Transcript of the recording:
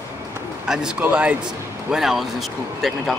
I discovered it when I was in school, technical.